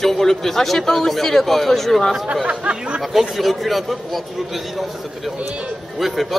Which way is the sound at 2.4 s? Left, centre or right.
Right.